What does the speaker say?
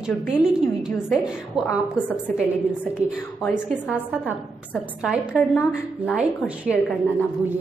जो डेली की वीडियोस है वो आपको सबसे पहले मिल सके। और इसके साथ साथ आप सब्सक्राइब करना, लाइक और शेयर करना ना भूलिए।